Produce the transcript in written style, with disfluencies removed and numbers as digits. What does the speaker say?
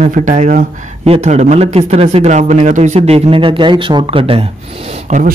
में फिट आएगा या थर्ड, मतलब किस तरह से ग्राफ बनेगा। तो इसे देखने का क्या एक शॉर्टकट है, और वो।